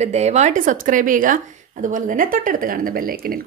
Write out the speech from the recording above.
ദയവായിട്ട് സബ്സ്ക്രൈബ് ചെയ്യുക. അതുപോലെ തന്നെ തൊട്ടടുത്ത് കാണുന്ന ബെല്ലൈക്കണിൽ.